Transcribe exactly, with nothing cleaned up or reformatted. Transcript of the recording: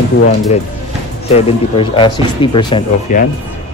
two hundred. seventy percent, uh, sixty percent off yan.